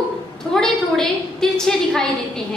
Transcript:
थोड़े थोड़े तिरछे दिखाई देते हैं।